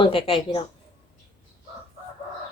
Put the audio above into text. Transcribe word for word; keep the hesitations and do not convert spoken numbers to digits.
บิ่งไกลๆพี่น้อง